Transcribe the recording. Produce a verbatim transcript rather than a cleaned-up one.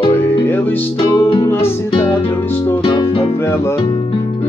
Eu estou na cidade, eu estou na favela.